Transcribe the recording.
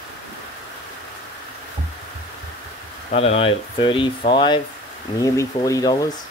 I don't know, $35, nearly $40.